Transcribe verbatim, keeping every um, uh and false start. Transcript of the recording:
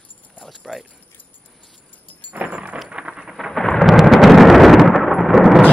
That was bright.